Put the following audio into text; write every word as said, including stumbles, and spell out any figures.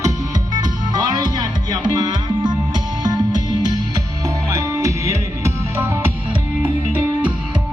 ขออนุญาตเหยียบหมา ไม่อีนี้เลยนี่